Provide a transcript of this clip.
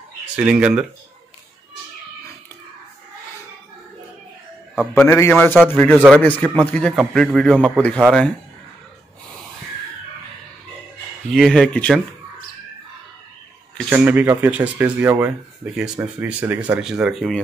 Ceiling के अंदर। अब बने रहिए हमारे साथ, वीडियो ज़रा भी स्किप मत कीजिए, कंप्लीट वीडियो हम आपको दिखा रहे हैं। ये है किचन। किचन में भी काफ़ी अच्छा स्पेस दिया हुआ है। देखिए इसमें फ्रिज से लेके सारी चीज़ें रखी हुई हैं।